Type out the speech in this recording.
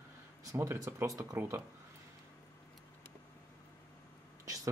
Смотрится просто круто. Часы.